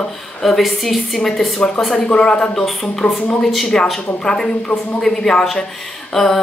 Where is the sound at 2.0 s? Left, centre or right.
Left.